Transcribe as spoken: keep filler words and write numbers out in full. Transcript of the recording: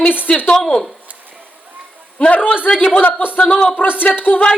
Місяців тому на розгляді була постанова про святкування.